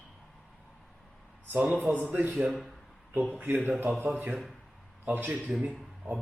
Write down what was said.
Salınım fazındayken topuk yerden kalkarken kalça eklemi.